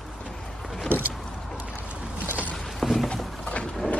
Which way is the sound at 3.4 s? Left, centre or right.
Left.